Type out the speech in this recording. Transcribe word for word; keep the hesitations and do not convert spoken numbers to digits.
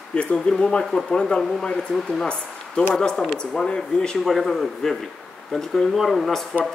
Este un vin mult mai corpulent, dar mult mai reținut în nas. Tocmai de asta Mtsvane vine și în varianta de qvevri, pentru că el nu are un nas foarte